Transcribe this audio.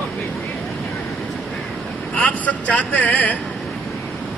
आप सब चाहते हैं।